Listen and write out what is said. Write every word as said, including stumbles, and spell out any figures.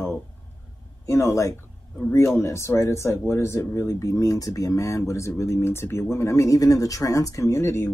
You know, like realness, right? It's like, what does it really be mean to be a man? What does it really mean to be a woman? I mean, even in the trans community,